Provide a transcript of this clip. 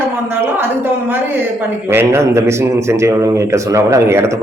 இருந்தாலும் அதுக்கு தகுந்த மாதிரி பண்ணிக்கலாம். வேணும்னா இந்த மிஷின் செஞ்சவங்ககிட்ட சொன்னால் கூட அவங்க இடத்த.